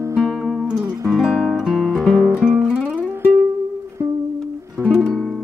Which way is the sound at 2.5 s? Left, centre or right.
Left.